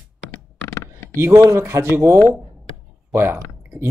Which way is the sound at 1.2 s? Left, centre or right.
Right.